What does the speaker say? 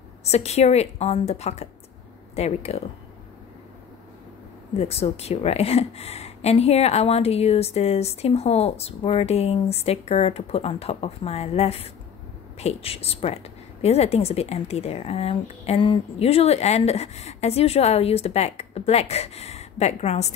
Secure it on the pocket. There we go. Looks so cute, right? And here I want to use this Tim Holtz wording sticker to put on top of my left page spread, because I think it's a bit empty there. And as usual, I'll use the black background.